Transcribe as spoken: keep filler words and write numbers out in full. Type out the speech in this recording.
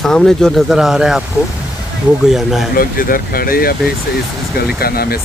सामने जो नज़र आ रहा है आपको वो गुयाना है। लोग जिधर खड़े हैं अभी इस, इस, इस गली का नाम है।